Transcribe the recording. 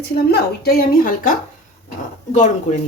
ছিলাম না, ওইটাই আমি হালকা গরম করে নিই।